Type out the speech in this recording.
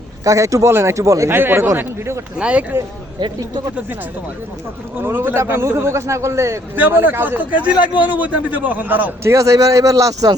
কাকা একটু বলেন, একটু বলেন, একটু পরে করেন। না, একটু অনুভূতি আপনার মুখে প্রকাশ না করলে দেবো না, কত কেজি লাগবে অনুভূতি আমি দেবো এখন, দাঁড়াও। ঠিক আছে, এবার লাস্ট চান্স।